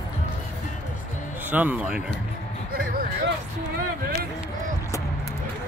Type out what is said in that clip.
Sunliner.